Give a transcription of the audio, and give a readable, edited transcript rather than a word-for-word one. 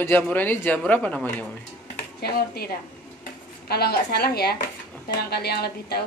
Jamur ini jamur apa namanya, Umi? Jamur tiram. Kalau nggak salah ya, barangkali yang lebih tahu.